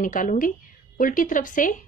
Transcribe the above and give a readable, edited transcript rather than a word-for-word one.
निकालूंगी। उल्टी तरफ से।